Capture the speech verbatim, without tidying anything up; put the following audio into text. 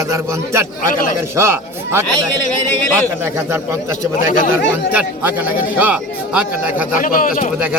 হাজার পঞ্চাশ আঁকা এগারোশো আঁকা আঁকা এক হাজার পঞ্চাশ এক হাজার পঞ্চাশ আঁকা এগারোশো আঁকা এক হাজার পঞ্চাশ এক।